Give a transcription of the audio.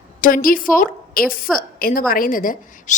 24F എന്ന് പറയുന്നത്.